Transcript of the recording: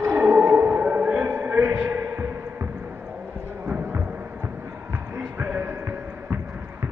Vernünftig. Nicht beenden.